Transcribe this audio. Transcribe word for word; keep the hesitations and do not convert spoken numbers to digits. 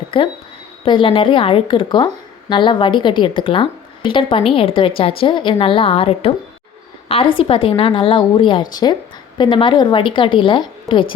இருக்குது. இப்போ இதில் நிறைய அழுக்கு இருக்கும், நல்லா வடிகட்டி எடுத்துக்கலாம். ஃபில்டர் பண்ணி எடுத்து வச்சாச்சு. இது நல்லா ஆறட்டும். அரிசி பார்த்திங்கன்னா நல்லா ஊறியாச்சு. இப்போ இந்த மாதிரி ஒரு வடிகாட்டியில் வச்சு.